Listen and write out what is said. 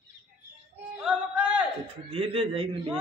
तो तू दे दे जाई ने।